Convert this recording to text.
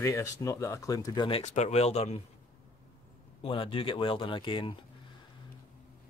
Greatest, not that I claim to be an expert welder, and when I do get welding again,